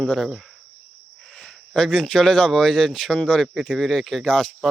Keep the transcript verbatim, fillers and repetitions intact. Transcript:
সুন্দর হবে। একদিন চলে যাব এই যে সুন্দর পৃথিবী রেখে গাছপালা।